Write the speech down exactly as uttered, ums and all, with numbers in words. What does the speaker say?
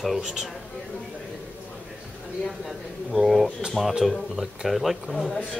Toast. Raw tomato, like I like them.